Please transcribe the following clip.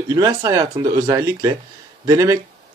Üniversite hayatında özellikle denemek.